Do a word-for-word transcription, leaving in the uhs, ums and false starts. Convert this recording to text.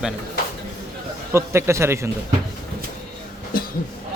Panel, প্রত্যেকটা শাড়ি সুন্দর।